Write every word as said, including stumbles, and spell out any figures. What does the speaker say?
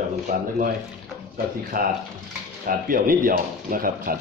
น้ำตาลเล็กน้อยก็สิขาด ขาดเปรี้ยวนิดเดียวนะครับขาด